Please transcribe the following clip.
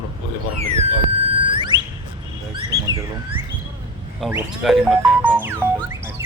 പൂയപ്പറമ്പിൽ ice cream വണ്ടികളും കുറച്ച് കാര്യങ്ങളൊക്കെ ടൗണിലുണ്ട്.